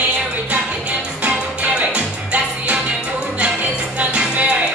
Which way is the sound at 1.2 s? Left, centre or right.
Right.